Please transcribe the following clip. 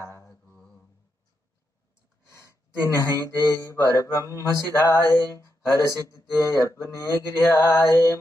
तिन्हि देई वर ब्रह्म सिधाए, हर्षित ते अपने गृह आए।